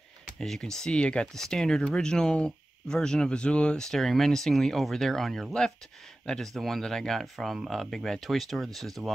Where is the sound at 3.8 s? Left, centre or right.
Centre.